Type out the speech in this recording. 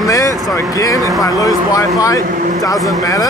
There. So again, if I lose Wi-Fi, it doesn't matter.